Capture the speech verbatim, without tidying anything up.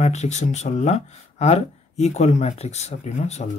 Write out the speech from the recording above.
மேட்ரிக்ஸ்னு சொல்லலாம், R equal matrix அப்படின்னு சொல்லலாம்.